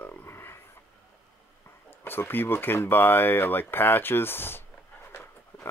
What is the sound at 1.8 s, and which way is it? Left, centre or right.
Speech, left.